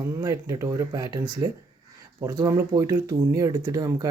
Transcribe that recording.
നന്നായിട്ടുണ്ട് കേട്ടോ ഓരോ പാറ്റേൺസിൽ. പുറത്ത് നമ്മൾ പോയിട്ടൊരു തുണി എടുത്തിട്ട് നമുക്ക്.